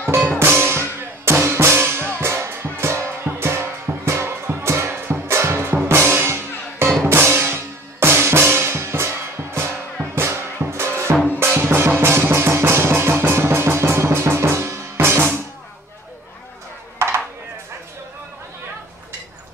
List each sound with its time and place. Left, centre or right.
0.4 s music: right
7.0 s drum: right
10.1 s music: right